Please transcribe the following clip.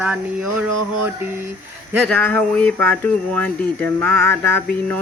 nirodho hoti. Yadā have pātubhavanti dhammā ātāpino